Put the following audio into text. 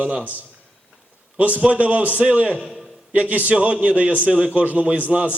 Нас. Господь давав сили, як і сьогодні дає сили кожному із нас.